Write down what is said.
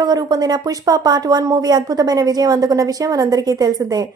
రూపొందిన Pushpa part 1 movie అద్భుతమైన విజయం అందుకున్న విషయం మనందరికీ తెలిసిందే.